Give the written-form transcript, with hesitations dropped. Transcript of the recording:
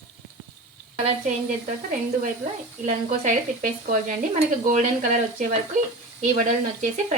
Colour change అయిన తర్వాత రెండు వైపులా ఇలా ఇంకో సైడ్ తిప్పేసుకోవాలి అండి. మనకి గోల్డెన్ కలర్ వచ్చే వరకు ఈ వడలను వచ్చేసి ఫ్రై.